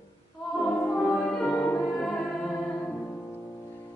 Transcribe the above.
All for young men.